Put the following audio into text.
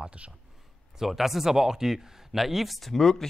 So, das ist aber auch die naivst mögliche.